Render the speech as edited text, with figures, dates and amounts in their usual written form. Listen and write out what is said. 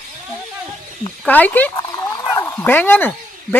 काय के? बैंगन।